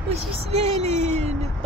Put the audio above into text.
What's you smelling?